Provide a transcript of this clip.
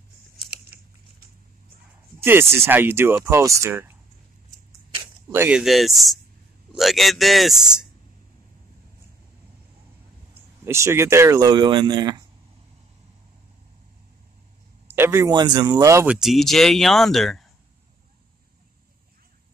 This is how you do a poster. Look at this. Look at this. They sure get their logo in there. Everyone's in love with DJ Yonder.